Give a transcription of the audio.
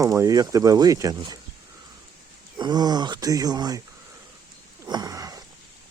Ё-моё, як тебе витягнуть? Ах ти, ё-моё.